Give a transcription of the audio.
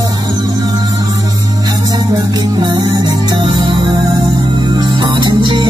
항상 높기만 했던 뭐든지.